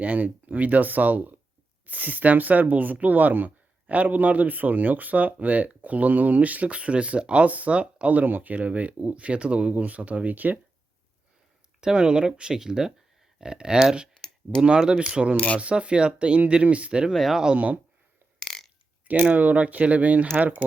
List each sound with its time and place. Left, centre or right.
0.0 s speech: right
11.8 s speech: centre
17.1 s speech: centre
17.4 s speech: right
18.5 s burping: centre
19.0 s speech: right